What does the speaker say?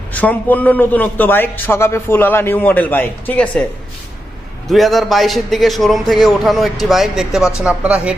সম্পূর্ণ নতুনত্ব বাইক, সকাপে ফুল আলা new model bike, ঠিক আছে। 2022-এর দিকে শোরুম থেকে ওঠানো একটি বাইক দেখতে পাচ্ছেন আপনারা। হেড।